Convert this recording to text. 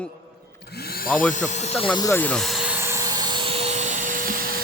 와보십시오. 끝장납니다, 여기는.